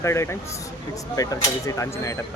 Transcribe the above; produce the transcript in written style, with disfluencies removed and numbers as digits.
Times it's better to visit Anjaneya Temple.